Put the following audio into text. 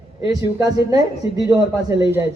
એ શિવકાશીદને સિદ્ધિ જોહર પાસે લઈ જાય છે.